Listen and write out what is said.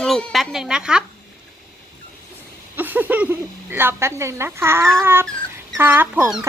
ลูกแป๊บหนึ่งนะครับ รอแป๊บหนึ่งนะครับ ครับผม